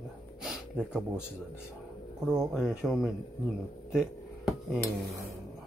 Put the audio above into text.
劣化防止剤です。これを、表面に塗って、